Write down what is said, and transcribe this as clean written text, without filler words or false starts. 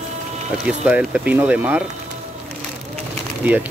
Aquí está el pepino de mar. Y aquí